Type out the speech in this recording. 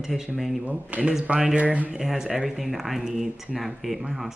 Manual. In this binder, it has everything that I need to navigate my hospital.